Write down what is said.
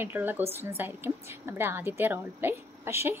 ആയിട്ടുള്ള ക്വസ്റ്റ്യൻസ് ആയിരിക്കും നമ്മുടെ ആദ്യത്തെ റോൾ പ്ലേ. പക്ഷേ